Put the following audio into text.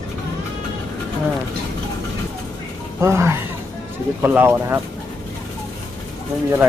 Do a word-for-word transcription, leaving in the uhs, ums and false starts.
อ่า เฮ้ยชีวิตคนเรานะครับ ไม่มีอะไร